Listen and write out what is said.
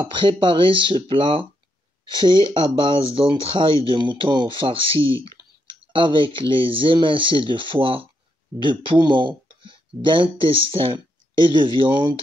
Préparer ce plat fait à base d'entrailles de mouton farcies avec les émincés de foie, de poumons, d'intestins et de viande.